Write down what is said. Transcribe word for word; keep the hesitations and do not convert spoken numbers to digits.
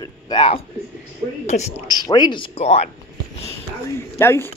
Now, because the train is gone. Now you